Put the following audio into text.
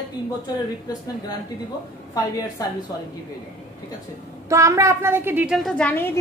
3 বছরের replacement guarantee দিব, 5 year service warranty পেয়ে যাবেন, ঠিক আছে? তো আমরা আপনাদেরকে ডিটেলটা জানিয়ে।